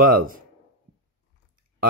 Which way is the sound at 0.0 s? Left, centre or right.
Right.